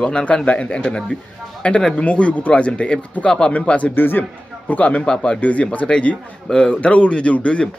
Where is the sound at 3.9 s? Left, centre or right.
Left.